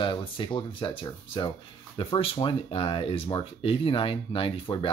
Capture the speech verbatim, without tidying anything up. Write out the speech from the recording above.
Uh, let's take a look at the sets here. So the first one uh, is marked eighty-nine ninety-four.